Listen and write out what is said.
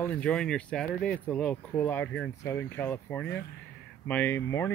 Enjoying your Saturday. It's a little cool out here in Southern California. My morning.